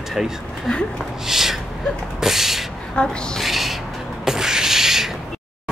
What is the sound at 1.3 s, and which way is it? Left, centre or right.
Gasp, centre.